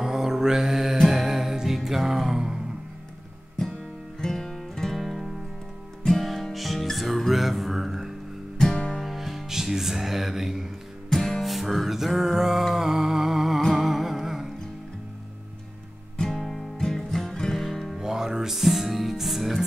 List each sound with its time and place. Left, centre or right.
0.0 s mantra: centre
0.9 s music: centre
4.2 s music: centre
8.7 s music: centre
9.0 s music: centre
11.1 s music: centre
16.2 s music: centre
17.9 s music: centre